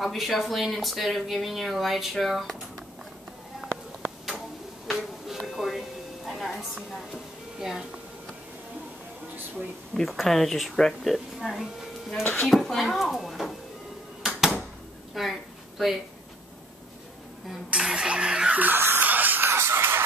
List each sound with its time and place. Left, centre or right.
0.0 s speech: centre
4.8 s a sound: centre
7.5 s speech: centre
9.9 s speech: centre
12.2 s speech: left
12.4 s speech: centre
14.2 s a sound: centre
15.2 s speech: centre
17.6 s a sound: centre; by 20.0 s right